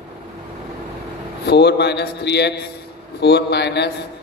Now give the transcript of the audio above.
4 minus 3x, 4 minus.